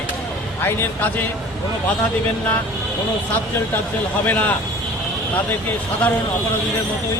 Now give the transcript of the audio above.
আইনের কাজে কোনো বাধা দিবেন না, কোনো সাবজেল টাবজেল হবে না, তাদেরকে সাধারণ অপরাধীদের মতোই।